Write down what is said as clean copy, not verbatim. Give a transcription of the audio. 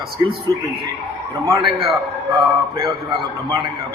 Skills చూపించి బ్రహ్మాండంగా ప్రయోజనాలు బ్రహ్మాండంగా.